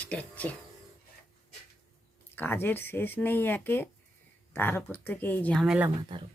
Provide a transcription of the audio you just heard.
যাচ্ছে। কাজের শেষ নেই একে, তার উপর থেকে এই ঝামেলা মাথার উপর।